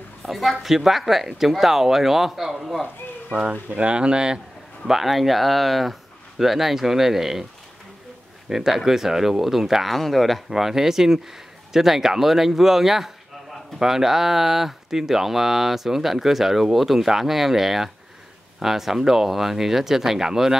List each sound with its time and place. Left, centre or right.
0.2 s speech: centre
3.3 s speech: right
4.8 s speech: centre
8.5 s speech: centre